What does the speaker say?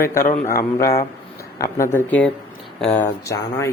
কারণ আমরা আপনাদেরকে জানাই।